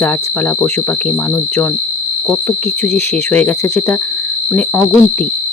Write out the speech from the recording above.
গাছপালা, পশু পাখি, মানুষজন, কত কিছু যে শেষ হয়ে গেছে সেটা মানে অগুন্তি।